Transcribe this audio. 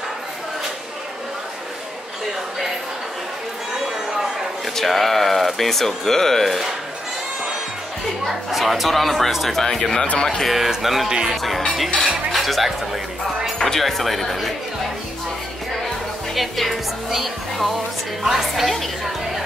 Good job, being so good. So I tore down the breadsticks. I ain't give none to my kids, none to D. So yeah, D, just ask the lady. What'd you ask the lady, baby? If there's meatballs in my spaghetti.